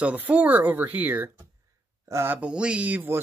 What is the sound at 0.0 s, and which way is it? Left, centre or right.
Speech, right.